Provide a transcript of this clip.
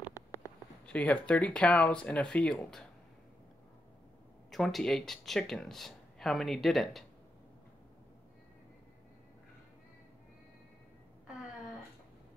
So you have 30 cows in a field. 28 chickens. How many didn't?